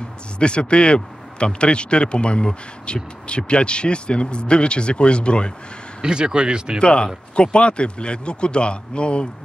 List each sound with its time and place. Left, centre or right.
0.4 s speech: left
6.0 s speech: right
6.8 s speech: left